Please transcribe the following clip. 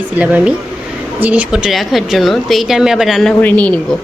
ছিলাম আমি জিনিসপত্র রাখার জন্য, তো এইটা আমি আবার রান্নাঘরে নিয়ে নিব।